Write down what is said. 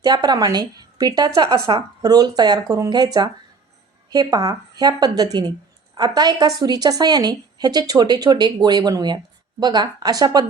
त्याप्रमाणे पिठाचा असा रोल तयार करून घ्यायचा. हे पहा, ह्या पद्धतीने. आता एका सुरीच्या साहाय्याने ह्याचे छोटे छोटे गोळे बनवूयात. बघा, अशा पद्धतीने.